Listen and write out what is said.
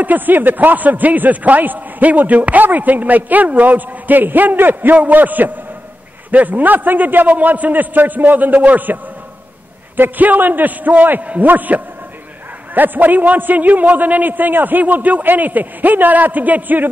Efficacy of the cross of Jesus Christ, he will do everything to make inroads to hinder your worship. There's nothing the devil wants in this church more than the worship. To kill and destroy worship. That's what he wants in you more than anything else. He will do anything. He's not out to get you to